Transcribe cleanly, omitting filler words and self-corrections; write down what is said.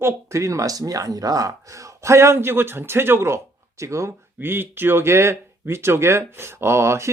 꼭 드리는 말씀이 아니라 화양지구 전체적으로 지금 위쪽에